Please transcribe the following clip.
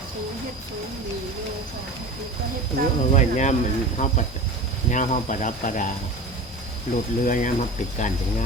สูงเฮ็ดสูงดีอยู่ค่ะ ก็เฮ็ด เอาไว้ยามมันเฮาประดับประดา รถเรือยามเฮาเป็นการเป็นงาน